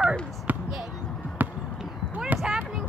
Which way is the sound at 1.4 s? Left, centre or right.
Right.